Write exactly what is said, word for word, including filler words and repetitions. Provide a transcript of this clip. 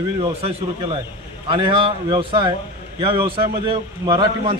नवीन व्यवसाय सुरू केला आहे आणि हा व्यवसाय या व्यवसायामध्ये मराठी माणसं.